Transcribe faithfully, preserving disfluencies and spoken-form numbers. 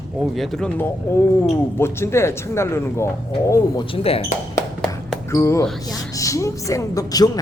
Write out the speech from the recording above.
오, 얘들은 뭐, 오우, 멋진데, 책 날르는 거. 오우, 멋진데. 야, 그 신입생도 기억나.